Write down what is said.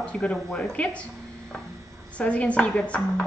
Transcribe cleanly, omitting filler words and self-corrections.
You got to work it. So as you can see, you got some